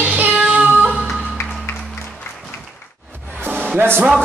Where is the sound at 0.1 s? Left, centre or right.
Right.